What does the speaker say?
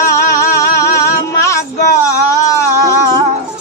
ମାଗୋ।